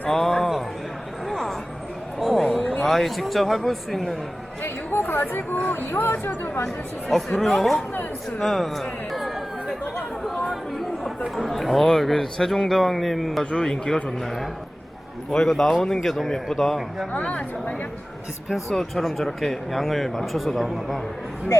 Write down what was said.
아. 우와. 아, 이 직접 해볼 수 있는. 네, 이거 가지고 이화주도 만드실 수 아, 있어요. 그래요? 떠먹는 술. 네. 이게 세종대왕님 아주 인기가 좋네. 와, 이거 나오는 게 너무 예쁘다. 아, 정말요? 디스펜서처럼 저렇게 양을 맞춰서 나오나 봐. 네.